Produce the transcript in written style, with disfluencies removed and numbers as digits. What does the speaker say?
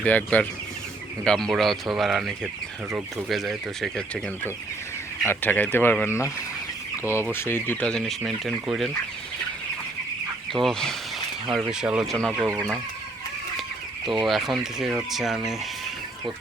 একবার গামবোরো অথবা রানীক্ষেত রোগ ঢুকে যায় তো সেক্ষেত্রে কিন্তু আর ঠেকাইতে পারবেন না। তো অবশ্যই এই দুইটা জিনিস মেনটেন করেন। তো আর বেশি আলোচনা করব না। তো এখন থেকে হচ্ছে আমি।